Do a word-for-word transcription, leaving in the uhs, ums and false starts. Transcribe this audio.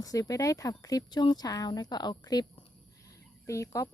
สิไปได้ทำคลิปช่วงเช้านะก็เอาคลิป ตีกอล์ฟ